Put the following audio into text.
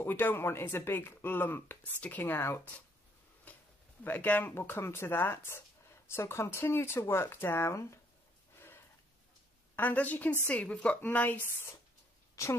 What we don't want is a big lump sticking out. But again, we'll come to that. So continue to work down. And as you can see, we've got nice chunky